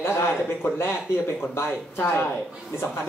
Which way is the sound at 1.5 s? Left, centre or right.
Left.